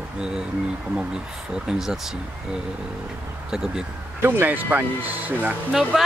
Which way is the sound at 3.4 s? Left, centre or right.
Centre.